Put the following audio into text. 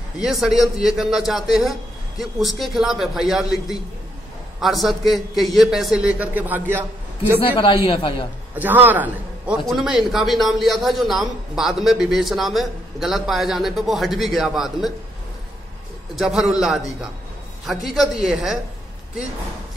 ये षड्यंत्र ये करना चाहते हैं कि उसके खिलाफ FIR लिख दी अरशद के कि ये पैसे लेकर के भाग गया। किसने कराई है FIR? जहां आरा ने, और उनमें इनका भी नाम लिया था, जो नाम बाद में विवेचना में गलत पाए जाने पे वो हट भी गया बाद में, जफरुल्लाह आदि का। हकीकत ये है कि